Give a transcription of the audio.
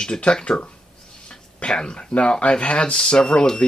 Detector pen. Now, I've had several of